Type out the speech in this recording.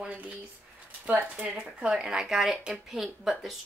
One of these, but in a different color, and I got it in pink, but the